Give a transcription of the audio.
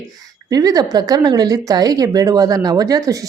ವಿವಿಧ ಪ್ರಕರಣಗಳಲ್ಲಿ ತಾಯಿಗೆ ಬೇಡವಾದ ನವಜಾತ ಶಿಶು.